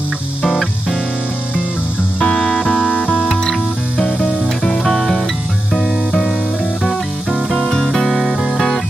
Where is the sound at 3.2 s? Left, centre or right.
Centre.